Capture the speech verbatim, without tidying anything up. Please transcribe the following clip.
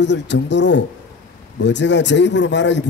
정도로 뭐 제가 제 입으로 말하기.